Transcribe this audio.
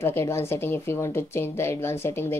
Network advanced setting. If you want to change the advanced setting, then